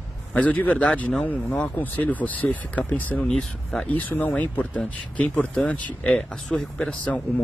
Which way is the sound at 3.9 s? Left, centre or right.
Left.